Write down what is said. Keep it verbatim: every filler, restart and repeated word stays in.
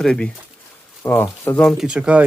Rybi. O, sadzonki czekają.